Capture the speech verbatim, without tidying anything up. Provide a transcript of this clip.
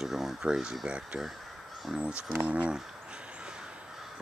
They're going crazy back there. Wonder what's going on.